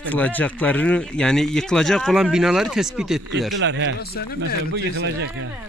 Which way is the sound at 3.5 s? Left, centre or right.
Right.